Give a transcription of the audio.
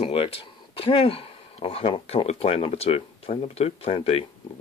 Worked. I'll come up with plan number two. Plan number two? Plan B.